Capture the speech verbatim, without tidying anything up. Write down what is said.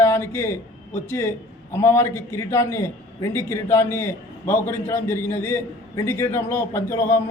ఆలయానికి వచ్చి అమ్మవారికి కిరీటాన్ని, వెండి కిరీటాన్ని బహుకరించడం జరిగినది. వెండి కిరీటంలో పంచలోహం.